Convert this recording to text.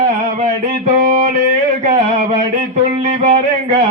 காவடி தோளில் காவடி துள்ளி வருங்க.